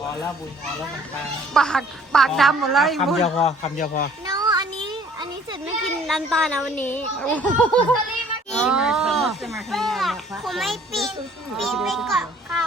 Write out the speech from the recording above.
พอแล้วบุญพอแล้วมันตา ปากดำหมดแล้วไอ้บุญ คำเดียวพอคำเดียวพอ No อันนี้เสร็จไม่กินน้ำตาลนะวันนี้ อ๋อ คงไม่ปีนไปเกาะเขา